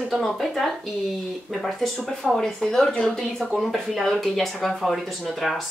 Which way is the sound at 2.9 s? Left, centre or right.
Centre.